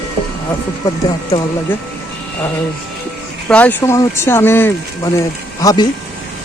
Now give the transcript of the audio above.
আর ফুটপাত দিয়ে হাঁটতে ভালো লাগে। আর প্রায় সময় হচ্ছে আমি মানে ভাবি।